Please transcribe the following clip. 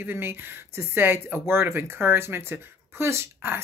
Me to say a word of encouragement to push.